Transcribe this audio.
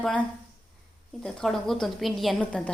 પણ એ તો થોડુંક હતું, પીંડિયા નહોતા.